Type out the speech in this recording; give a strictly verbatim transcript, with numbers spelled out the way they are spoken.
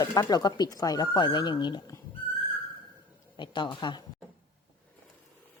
ปั๊บเราก็ปิดไฟแล้วปล่อยไว้อย่างนี้แหละ ไปต่อค่ะ